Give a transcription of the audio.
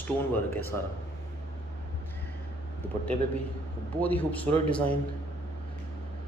Stone work है सारा। दुपट्टे पे भी बहुत ही खूबसूरत डिज़ाइन।